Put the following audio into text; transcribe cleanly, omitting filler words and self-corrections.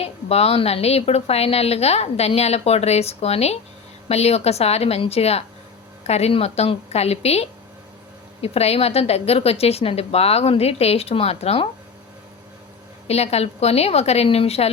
బాగుందండి. ఇప్పుడు ఫైనల్గా ధనియాల పౌడర్ వేసుకొని మళ్ళీ ఒకసారి మంచిగా కర్రీని మొత్తం కలిపి ఈ ఫ్రై మాత్రం దగ్గరకు వచ్చేసిందండి. బాగుంది టేస్ట్ మాత్రం. ఇలా కలుపుకొని ఒక 2 నిమిషాలు.